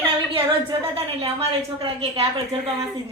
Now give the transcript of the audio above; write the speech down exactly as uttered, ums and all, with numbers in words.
એના વિડીયો રોજ જોતા હતા ને, એટલે અમારે છોકરા કહે કે આપણે જલપા માસી.